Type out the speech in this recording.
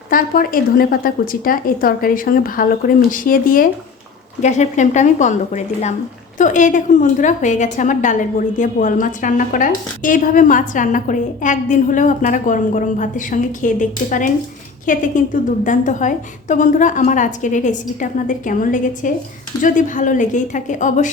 তারপর এই ধনেপাতা কুচিটা এই তরকারির সঙ্গে ভালো করে মিশিয়ে দিয়ে গ্যাসের ফ্লেমটা আমি বন্ধ করে দিলাম। তো এই দেখুন বন্ধুরা, হয়ে গেছে আমার ডালের বড়ি দিয়ে বোয়াল মাছ রান্না করা। এইভাবে মাছ রান্না করে একদিন হলেও আপনারা গরম গরম ভাতের সঙ্গে খেয়ে দেখতে পারেন, খেতে কিন্তু দুর্দান্ত হয়। তো বন্ধুরা, আমার আজকের এই রেসিপিটা আপনাদের কেমন লেগেছে? যদি ভালো লেগেই থাকে অবশ্যই।